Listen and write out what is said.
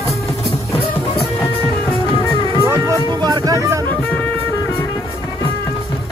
बहुत बहुत मुबारक जी।